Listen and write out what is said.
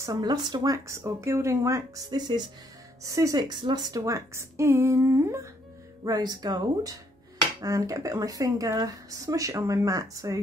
Some luster wax or gilding wax. This is Sizzix Lusterwax in rose gold. And get a bit on my finger, smush it on my mat so